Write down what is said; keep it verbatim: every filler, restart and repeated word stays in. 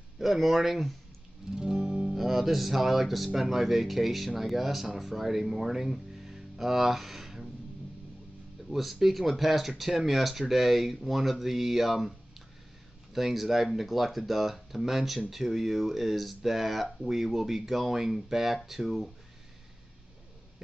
Good morning. Uh, this is how I like to spend my vacation, I guess, on a Friday morning. Uh, I was speaking with Pastor Tim yesterday. One of the um, things that I've neglected to, to mention to you is that we will be going back to